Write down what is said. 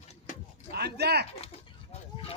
عندك.